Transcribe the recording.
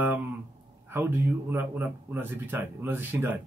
How do you unazipitaje? Unazishindaje?